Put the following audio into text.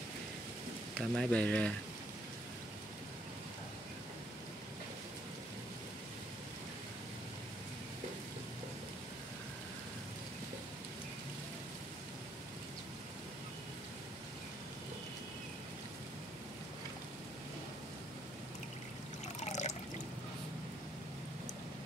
Cá mái bê ra.